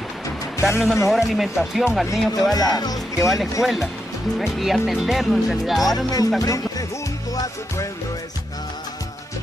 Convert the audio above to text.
Darle una mejor alimentación al niño que va a la escuela y atenderlo en realidad, darle una educación. Junto a su pueblo está.